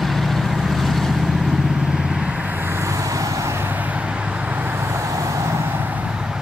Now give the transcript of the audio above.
(no speech)